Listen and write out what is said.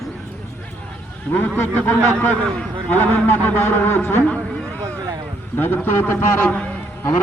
এবং একটা গোলরক্ষক আলামিন মাঠের বাইরে রয়েছেন, দায়িত্ব হতে পারে। আবার।